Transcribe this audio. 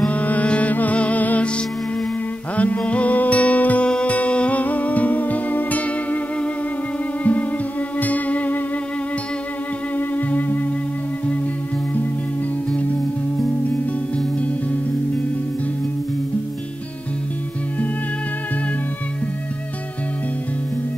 Us and more.